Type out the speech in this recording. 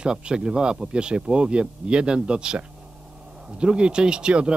Przegrywała po pierwszej połowie 1-3. W drugiej części Odra